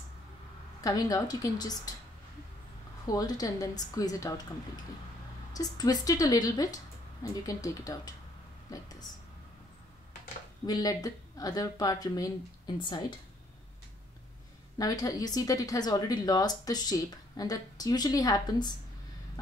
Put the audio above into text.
Coming out, you can just hold it and then squeeze it out completely. Just twist it a little bit and you can take it out like this. We'll let the other part remain inside. Now you see that it has already lost the shape, and that usually happens.